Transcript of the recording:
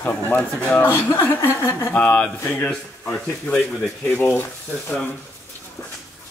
A couple months ago. The fingers articulate with a cable system.